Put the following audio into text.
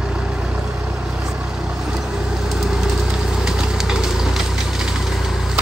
(no speech)